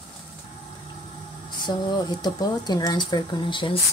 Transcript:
So, ito po, tinransfer ko na siya.